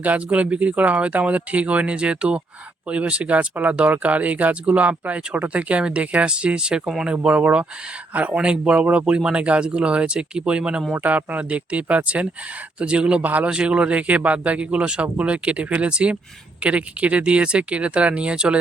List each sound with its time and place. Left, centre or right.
0.0 s speech: right
10.9 s speech: right
13.2 s a man's voice: right
13.5 s speech: centre